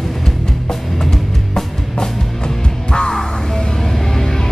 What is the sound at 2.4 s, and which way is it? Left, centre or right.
Music, left.